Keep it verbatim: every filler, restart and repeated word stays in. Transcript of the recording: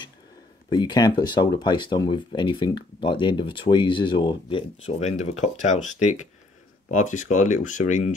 But you can put a solder paste on with anything like the end of a tweezers or the sort of end of a cocktail stick. But I've just got a little syringe.